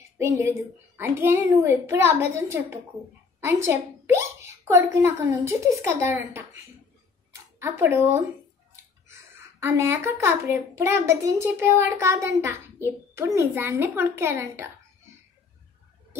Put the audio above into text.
వినలేదు, అందుకని నువ్వు ఎప్పుడు అబద్ధం చెప్పకు అని చెప్పి కొడుకుని అక్కడి నుంచి తీసుకెళ్తాడంట. అప్పుడు ఆ మేక కాపరి ఎప్పుడు అబద్ధం చెప్పేవాడు కాదంట, ఎప్పుడు నిజాన్నే పలికాడంట.